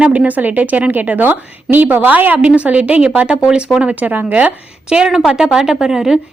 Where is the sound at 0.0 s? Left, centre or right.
Right.